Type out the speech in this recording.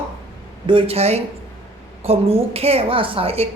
โดยใช้ ความรู้แค่ว่า sin x.